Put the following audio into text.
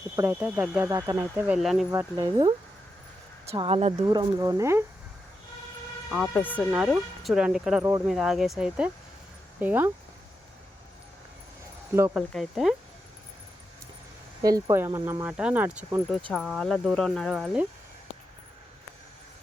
ఇప్పుడైతే దగ్గర దాకానైతే వెళ్ళనివ్వట్లేదు, చాలా దూరంలోనే ఆపేస్తున్నారు. చూడండి, ఇక్కడ రోడ్ మీద ఆగేసి అయితే ఇక లోపలికైతే వెళ్ళిపోయామన్నమాట. నడుచుకుంటూ చాలా దూరం నడవాలి.